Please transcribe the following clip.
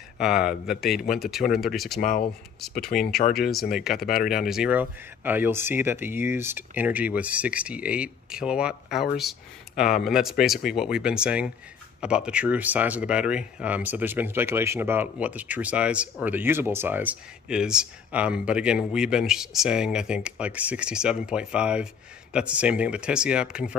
That they went to 236 miles between charges and they got the battery down to zero. You'll see that the used energy was 68 kilowatt hours. And that's basically what we've been saying about the true size of the battery. So there's been speculation about what the true size or the usable size is. But again, we've been saying, I think, like 67.5. That's the same thing the Tessi app confirmed.